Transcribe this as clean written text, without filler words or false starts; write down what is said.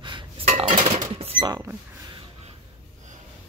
It's falling. It's falling.